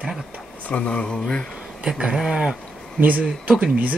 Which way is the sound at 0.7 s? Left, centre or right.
Left.